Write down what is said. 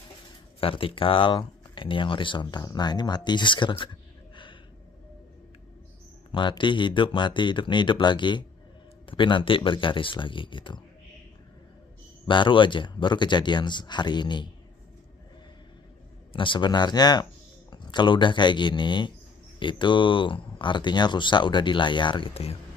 Vertikal, ini yang horizontal. Nah, ini mati sekarang. Mati, hidup, mati, hidup. Ini hidup lagi. Tapi nanti bergaris lagi gitu. Baru aja, baru kejadian hari ini. Nah, sebenarnya kalau udah kayak gini, itu artinya rusak udah di layar gitu ya.